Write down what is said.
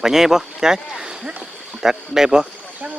ปลาใหญ่บ่ยาย ตักได้บ่ จัง